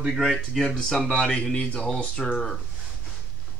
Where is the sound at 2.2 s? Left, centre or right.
Centre.